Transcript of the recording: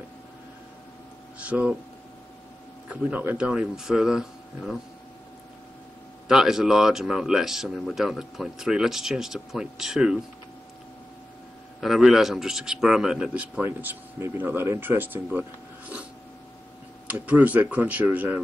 So could we knock it down even further? You know, that is a large amount less. I mean, we're down to 0.3. Let's change to 0.2. And I realize I'm just experimenting at this point. It's maybe not that interesting, but it proves that Kruncher is a